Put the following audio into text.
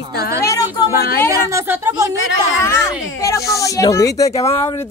Pero como llega nosotros bonitas. Pero como llega. No griten que van a abrir.